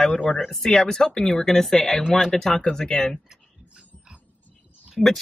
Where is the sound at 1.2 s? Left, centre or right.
Centre.